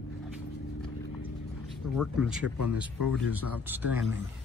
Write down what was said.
The workmanship on this boat is outstanding.